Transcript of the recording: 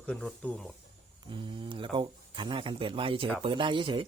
ขึ้นรถตู้หมด แล้วก็ขันห้าขันแปดไหว้เฉยๆเปิดได้เฉย